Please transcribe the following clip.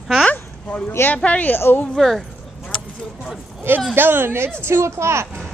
Huh? Party over? Yeah, party over. What happened to the party? It's done. It's 2 o'clock.